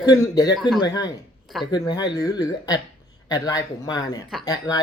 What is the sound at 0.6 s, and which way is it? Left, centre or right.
Speech, centre.